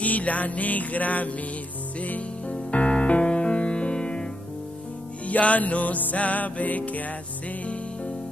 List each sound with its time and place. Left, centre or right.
0.0 s music: left
5.2 s music: left